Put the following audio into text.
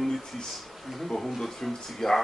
Communities vor 150 Jahren.